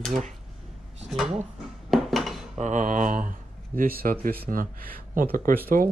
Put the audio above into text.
Обзор с него. Здесь, соответственно, вот такой стол.